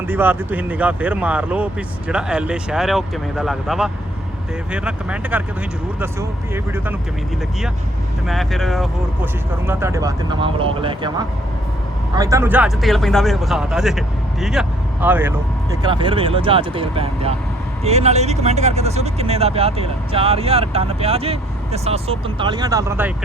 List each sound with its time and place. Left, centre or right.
0.1 s speech: centre
8.3 s speech: centre